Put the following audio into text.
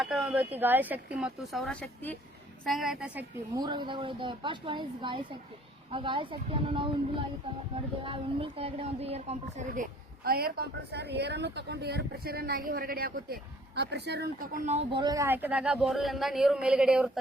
ಗಾಳಿ ಶಕ್ತಿ ಮತ್ತು ಸೌರಶಕ್ತಿ, ಸಂಗ್ರಹಿತ ಶಕ್ತಿ ಮೂರು ವಿಧಗಳು ಇದ್ದಾವೆ. First one is ಗಾಳಿ ಶಕ್ತಿ. ಆ ಗಾಳಿ ಶಕ್ತಿಯನ್ನು ನಾವು ವಿಂಡ್ಮಿಲ್ ಆಗಿ ಕನ್ವರ್ಟ್ ಮಾಡಿದ್ದೇವೆ. ಆ ವಿಂಡ್ಮಿಲ್ ಕೆಳಗಡೆ ಒಂದು ಏರ್ ಕಾಂಪ್ರೆಸರ್ ಇದೆ. ಆ ಏರ್ ಕಾಂಪ್ರೆಸರ್ ಏರನ್ನು ತಗೊಂಡು ಏರ್ ಪ್ರೆಷರ್ ಅನ್ನಾಗಿ ಹೊರಗಡೆ ಹಾಕುತ್ತೆ. ಆ ಪ್ರೆಷರ್ ಅನ್ನು ತಗೊಂಡು ನಾವು ಬೋರ್ವೆಲ್ ಹಾಕಿದಾಗ ಬೋರ್ವೆಲ್ ಇಂದ ನೀರು ಮೇಲ್ಗಡೆ ಇರುತ್ತದೆ.